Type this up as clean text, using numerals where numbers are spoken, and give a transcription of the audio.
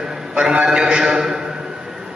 परमाध्यक्ष.